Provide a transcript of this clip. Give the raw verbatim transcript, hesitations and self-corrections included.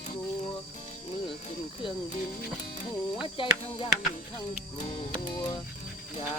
กลัว เมื่อขึ้นเครื่องบิน หัวใจทั้งยันทั้งกลัว อย่า